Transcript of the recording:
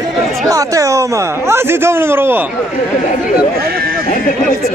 أعطيهم، ازيدهم المروة.